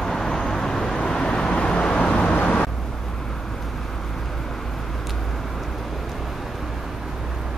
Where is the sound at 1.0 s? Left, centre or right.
Left.